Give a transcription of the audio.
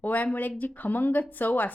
ओव्यामुळे एक जी खमंग चव असते.